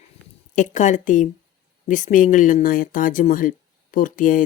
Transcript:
എക്കാലത്തെയും വിസ്മയങ്ങളിലൊന്നായ താജ്മഹൽ പൂർത്തിയായത്.